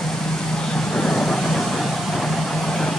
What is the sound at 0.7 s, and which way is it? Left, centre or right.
Vehicle, centre.